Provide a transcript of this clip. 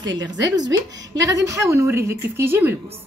اللي غزال وزوين اللي غادي نحاول نوريه لك كيف كيجي ملبوس.